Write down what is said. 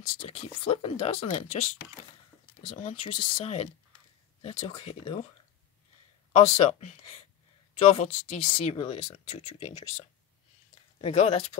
Wants to keep flipping, doesn't it? Just doesn't want to choose a side. That's okay, though. Also, 12 volts DC really isn't too, too dangerous. So there we go. That's